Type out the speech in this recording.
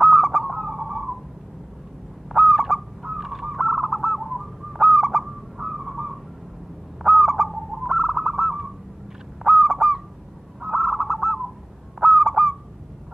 (no speech)